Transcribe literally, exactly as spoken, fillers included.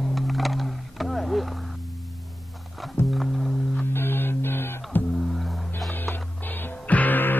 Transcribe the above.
Yeah.